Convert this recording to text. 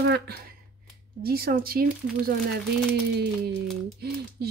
10 centimes, vous en avez.